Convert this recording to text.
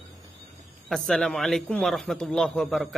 Assalamualaikum warahmatullahi wabarakatuh.